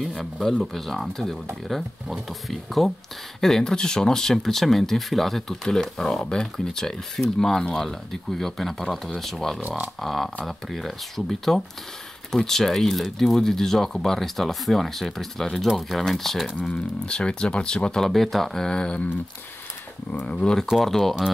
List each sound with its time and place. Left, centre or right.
0.0 s speech: centre
16.6 s speech: centre
20.1 s speech: left
20.7 s speech: centre